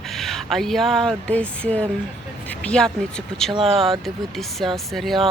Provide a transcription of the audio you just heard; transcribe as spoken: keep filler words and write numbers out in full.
А я десь ем, в п'ятницю почала дивитися серіал.